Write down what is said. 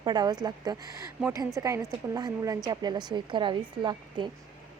पडावंच लागतं. मोठ्यांचं काही नसतं, पण लहान मुलांची आपल्याला सोय करावीच लागते.